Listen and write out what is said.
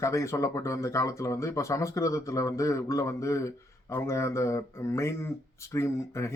கதை சொல்லப்பட்டு வந்த காலத்தில் வந்து இப்போ சமஸ்கிருதத்தில் வந்து உள்ளே வந்து அவங்க அந்த மெயின் ஸ்ட்ரீம்.